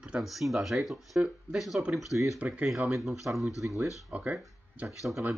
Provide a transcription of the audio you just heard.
Portanto, sim, dá jeito. Deixem só pôr em português para quem realmente não gostar muito de inglês, ok? Já que isto é um canal em